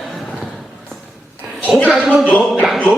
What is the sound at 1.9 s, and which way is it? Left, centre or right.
Speech, centre.